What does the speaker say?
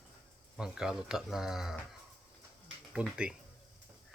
Mangkalot ak na punti.